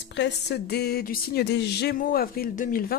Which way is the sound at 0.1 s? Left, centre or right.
Left.